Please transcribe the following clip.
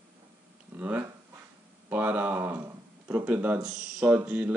não é? Para propriedades só de